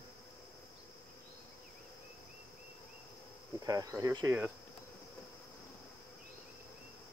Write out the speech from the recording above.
Okay, right here she is.